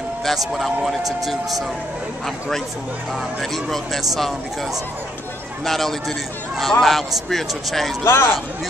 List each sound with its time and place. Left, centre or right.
0.2 s a man's voice: centre
3.3 s a man's voice: centre
5.7 s a man's voice: centre
8.0 s a man's voice: left